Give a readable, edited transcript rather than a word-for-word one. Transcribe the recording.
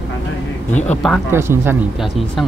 你28吊心上，你吊心上。